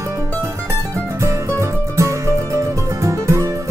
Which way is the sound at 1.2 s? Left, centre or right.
Right.